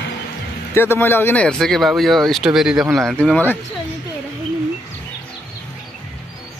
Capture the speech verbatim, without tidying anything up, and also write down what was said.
त्यो त मैले अघि नै हेरिसकेँ बाबु, यो स्ट्रबेरी देखाउनु लाग्यो तिमीले मलाई।